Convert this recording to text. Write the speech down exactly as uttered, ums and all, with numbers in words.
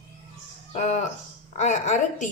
அரை டீ.